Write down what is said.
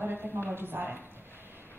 Tehnologizare.